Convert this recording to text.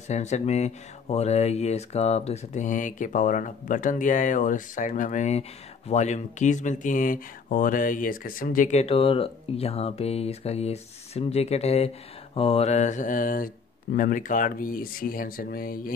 Handset में। और ये इसका आप देख सकते हैं कि power on off button दिया है और इस साइड में हमें वॉल्यूम कीज़ मिलती हैं। और ये इसका सिम जैकेट और यहाँ पे इसका ये सिम जैकेट है और मेमोरी कार्ड भी इसी हैंडसेट में।